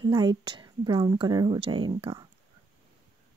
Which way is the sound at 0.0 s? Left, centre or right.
Centre.